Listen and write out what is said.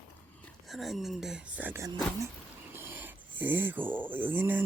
살아있는데 싹이 안 나오네. 이고 여기는.